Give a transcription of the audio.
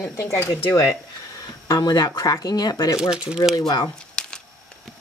Didn't think I could do it without cracking it, but it worked really well.